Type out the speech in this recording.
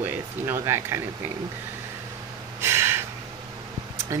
With, you know, that kind of thing. And